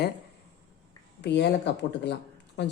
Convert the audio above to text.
இப்போ ஏலக்காய் போட்டுக்கலாம். கொஞ்சம்.